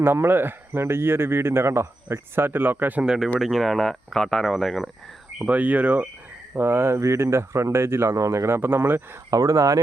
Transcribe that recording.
നമ്മൾ വേണ്ട ഈ ഒരു വീടിന്റെ കണ്ടോ എക്സാക്റ്റ് ലൊക്കേഷൻ വേണ്ട ഇവിടെ ഇങ്ങനെയാണ് കാട്ടാന വന്നേക്കുന്നത്. അപ്പോൾ ഈ ഒരു വീടിന്റെ ഫ്രണ്ടേജിലാണ് വന്നേക്കുന്നത്. അപ്പോൾ നമ്മൾ അവിടുന്ന് ആന.